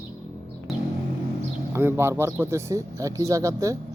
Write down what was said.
আমি বারবার করতেছি একই জায়গাতে।